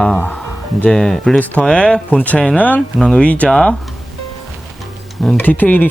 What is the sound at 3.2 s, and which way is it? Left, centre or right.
Speech, left.